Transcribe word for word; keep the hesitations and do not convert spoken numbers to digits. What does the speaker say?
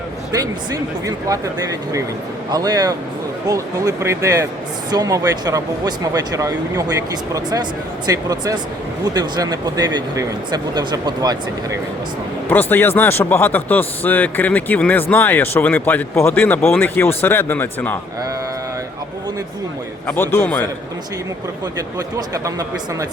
В день взимку він платить дев'ять гривень. Але в- кол- коли прийде сьома вечора або восьма вечора і у нього якийсь процес, цей процес буде вже не по дев'ять гривень, це буде вже по двадцять гривень в основному. Просто я знаю, що багато хто з е, керівників не знає, що вони платять по годинам, бо у них є усереднена ціна. Е, або вони думають. Це- Або думають. Це, тому що йому приходять платіжка, там написана.